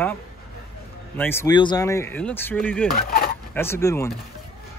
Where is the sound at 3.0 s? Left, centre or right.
Left.